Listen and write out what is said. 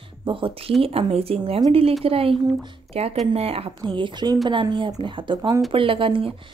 बहुत ही amazing remedy लेकर आई हूँ। क्या करना है, आपने ये क्रीम बनानी है, अपने हाथों पाँव पर लगानी है।